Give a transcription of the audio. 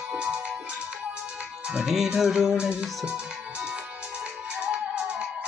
I need to.